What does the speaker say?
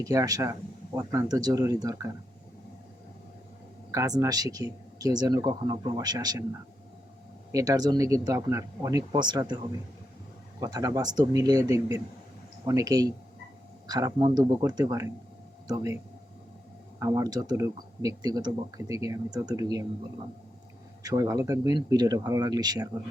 শিখে আসা অত্যন্ত জরুরি দরকার। কাজ না শিখে কেউ যেন কখনো প্রবাসে আসেন না। এটার জন্য কিন্তু আপনার অনেক পছরাতে হবে। কথাটা বাস্তব মিলিয়ে দেখবেন। অনেকেই খারাপ মন্তব্য করতে পারেন, তবে আমার যতটুকু ব্যক্তিগত পক্ষে থেকে আমি ততটুকুই আমি বললাম। সবাই ভালো থাকবেন। ভিডিওটা ভালো লাগলে শেয়ার করবেন।